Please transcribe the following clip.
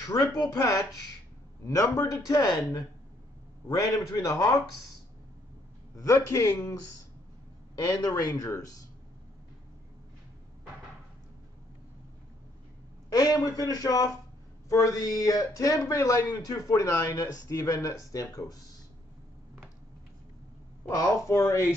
Triple patch, number to 10, random between the Hawks, the Kings, and the Rangers. And we finish off for the Tampa Bay Lightning 249, Steven Stamkos. Well, for a